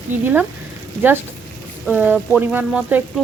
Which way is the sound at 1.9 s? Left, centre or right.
Centre.